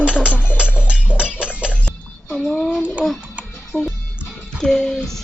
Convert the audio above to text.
Tamam. Aman ah. G.